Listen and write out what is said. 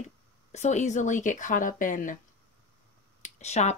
So easily get caught up in shopping.